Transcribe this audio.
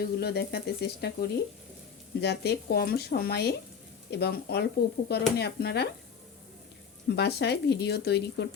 ভিডিওগুলো দেখাতে চেষ্টা করি, যাতে কম সময়ে এবং অল্প উপকরণে আপনারা বাসায় ভিডিও তৈরি করতে।